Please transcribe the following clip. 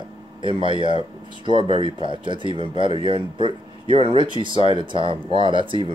strawberry patch. That's even better. You're in Richie's side of town. Wow, that's even